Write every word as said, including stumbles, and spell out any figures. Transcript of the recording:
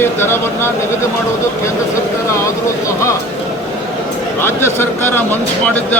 ದರವನ್ನು ನಿಗದಿ ಮಾಡುವುದು ಕೇಂದ್ರ ಸರ್ಕಾರ ಆದರೂ ಸಹ ರಾಜ್ಯ ಸರ್ಕಾರ ಮನಸ್ಸು ಮಾಡಿದ್ದೆ.